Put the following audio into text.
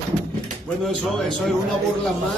Bueno, eso es una burla más.